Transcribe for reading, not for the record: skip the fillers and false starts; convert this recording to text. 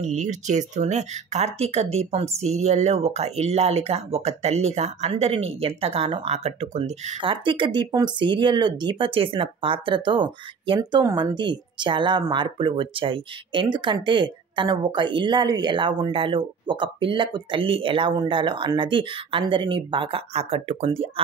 Lead చేస్తూనే కార్తీక దీపం సీరియల్లో ఒక ఇల్లాలిగా, ఒక తల్లిగా అందరినీ ఎంతగానో ఆకట్టుకుంది. కార్తీక దీపం సీరియల్లో దీప చేసిన పాత్రతో ఎంతోమంది చాలా మార్పులు వచ్చాయి. ఎందుకంటే తను ఒక ఇల్లాలు ఎలా ఉండాలో, ఒక పిల్లకు తల్లి ఎలా ఉండాలో అన్నది అందరినీ బాగా ఆకట్టుకుంది.